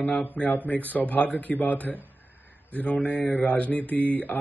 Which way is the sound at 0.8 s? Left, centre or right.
Left.